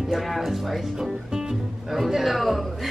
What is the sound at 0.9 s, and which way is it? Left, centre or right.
Speech, centre.